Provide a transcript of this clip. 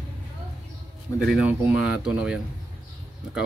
Madali naman pong matunaw yan. Naka